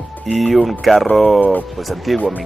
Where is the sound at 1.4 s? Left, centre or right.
Left.